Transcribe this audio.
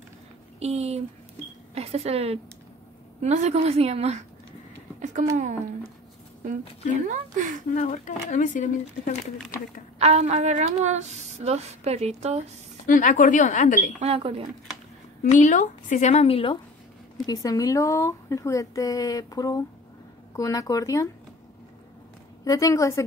Y este es el... no sé cómo se llama. Es como un piano. Una horca. Let me see, déjame ver acá. Agarramos dos perritos. Un acordeón, ándale. Un acordeón. Milo, sí se llama Milo. Dice Milo, el juguete puro con un acordeón. Ya tengo ese.